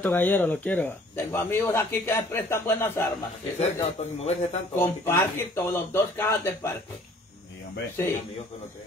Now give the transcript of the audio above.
Gallero, lo quiero. Tengo amigos aquí que me prestan buenas armas. Sí, cerca, sin moverse tanto. Con parque, todos, dos cajas de parque. Sí, hombre. Sí.